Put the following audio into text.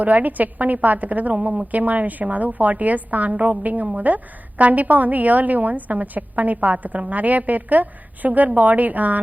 ஒரு வாட்டி செக் பண்ணி பார்த்துக்கிறது ரொம்ப முக்கியமான விஷயம். அதுவும் 40 இயர்ஸ் தாண்டுறோம் அப்படிங்கும்போது கண்டிப்பாக வந்து இயர்லி ஒன்ஸ் நம்ம செக் பண்ணி பார்த்துக்கணும். நிறைய பேருக்கு சுகர் பாடி.